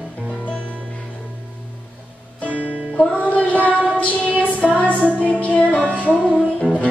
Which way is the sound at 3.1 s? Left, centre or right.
Left.